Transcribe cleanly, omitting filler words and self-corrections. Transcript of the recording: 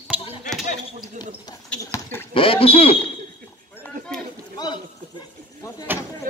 Bagus.